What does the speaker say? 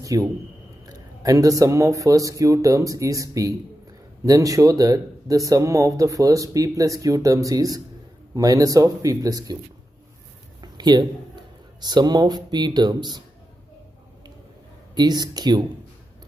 Q and the sum of first q terms is p, then show that the sum of the first p plus q terms is minus of p plus q. Here sum of p terms is q.